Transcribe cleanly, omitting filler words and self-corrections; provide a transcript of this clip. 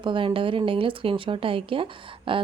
അപ്പോൾ വേണ്ടവരുണ്ടെങ്കിൽ സ്ക്രീൻഷോട്ട് അയയ്ക്കുക.